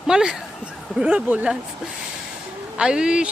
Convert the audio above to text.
मला बोललास आयुष.